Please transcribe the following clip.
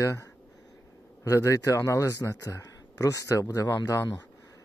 Hledejte a naleznete. Proste a bude vám dáno.